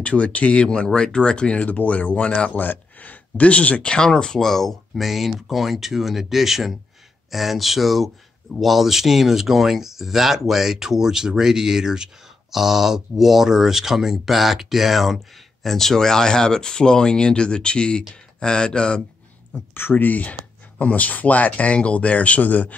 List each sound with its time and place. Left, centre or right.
0.0 s speech: left
2.6 s speech: left
19.7 s speech: left